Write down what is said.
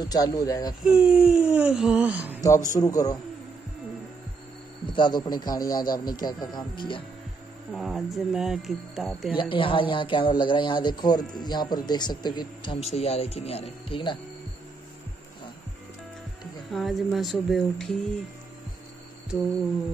तो चालू हो जाएगा। तो अब शुरू करो, बता दो अपनी कहानी, आज आपने क्या क्या काम किया। आज मैं कितना प्यार। यहाँ कैमरा लग रहा है, यहाँ देखो और यहाँ पर देख सकते हो कि हम सही आ रहे कि नहीं आ रहे, ठीक ना? हाँ ठीक है। आज मैं सुबह उठी तो।